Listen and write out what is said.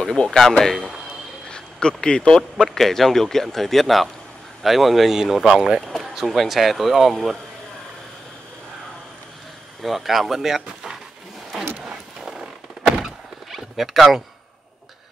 Cái bộ cam này cực kỳ tốt bất kể trong điều kiện thời tiết nào. Đấy, mọi người nhìn một vòng đấy, xung quanh xe tối om luôn. Nhưng mà cam vẫn nét, nét căng.